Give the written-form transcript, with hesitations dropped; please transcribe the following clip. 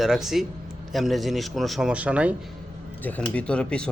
রাখছি, এমনি জিনিস কোনো সমস্যা নাই। যেখানে ভিতরে পিছনে।